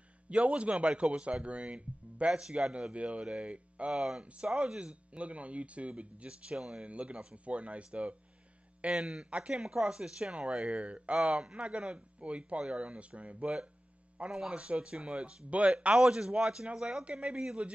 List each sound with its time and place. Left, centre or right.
0.3 s speech: right
2.9 s speech: right
3.9 s speech: centre; by 8.2 s right
8.9 s speech: centre
9.2 s speech: right
9.5 s speech: centre
10.7 s speech: right
11.1 s speech: centre
11.5 s speech: right